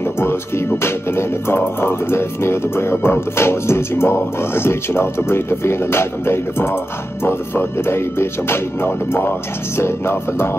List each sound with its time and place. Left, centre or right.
0.2 s speech: left